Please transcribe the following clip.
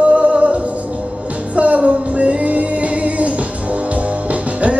Follow me.